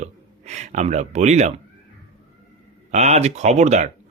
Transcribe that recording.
আমরা বলিলাম, আজ খবরদার।